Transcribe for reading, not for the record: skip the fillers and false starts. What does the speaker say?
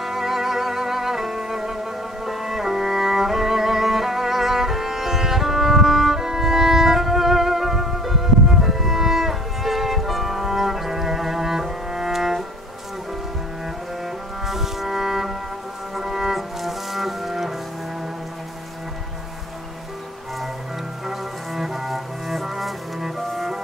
(no speech)